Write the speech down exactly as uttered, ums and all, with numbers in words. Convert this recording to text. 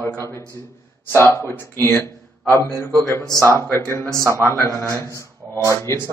और काफ़ी चीज़ साफ हो चुकी हैं। अब मेरे को केवल साफ करके इसमें सामान लगाना है और ये सब।